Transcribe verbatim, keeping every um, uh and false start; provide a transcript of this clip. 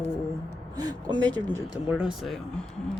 꽃 맺은 줄도 몰랐어요.